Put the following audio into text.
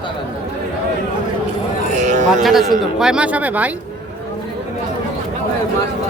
বাচ্চাটা সুন্দর। কয় মাস হবে ভাই?